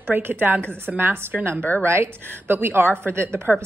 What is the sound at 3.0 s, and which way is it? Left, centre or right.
Speech, right.